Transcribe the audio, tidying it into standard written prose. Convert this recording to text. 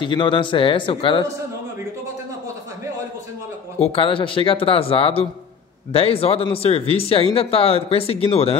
Que ignorância é essa? O cara... Ignorância não, meu amigo. Eu tô batendo na porta faz meia hora e você não abre a porta. O cara já chega atrasado, 10 horas no serviço e ainda tá com essa ignorância.